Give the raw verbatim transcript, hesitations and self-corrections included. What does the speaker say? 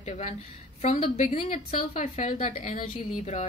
And from the beginning itself, I felt that energy, Libra.